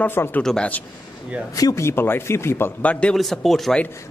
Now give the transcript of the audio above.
Not from Tutu batch. Yeah. Few people, right? Few people, but they will support, right?